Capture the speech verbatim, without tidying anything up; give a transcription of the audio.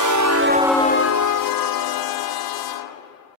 (no speech)